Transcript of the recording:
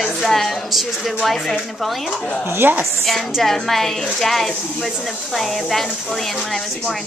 She was the wife of Napoleon. Yes. And my dad was in a play about Napoleon when I was born.